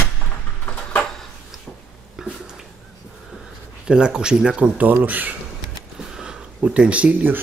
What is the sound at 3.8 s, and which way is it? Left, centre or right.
Speech, centre.